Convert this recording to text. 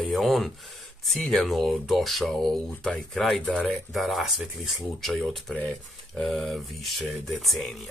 Je on ciljano došao u taj kraj da rasvetli slučaj od pre više decenija.